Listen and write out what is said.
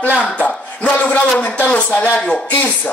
Planta no ha logrado aumentar los salarios. IRSA.